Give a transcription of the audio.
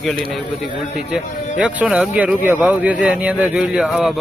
ને એ બધી ગુલટી છે. 111 રૂપિયા ભાવ થયો છે. એની અંદર જોઈ લ્યો આવા.